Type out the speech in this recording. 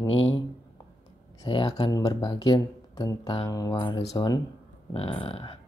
Ini saya akan berbagi tentang Warzone. Nah,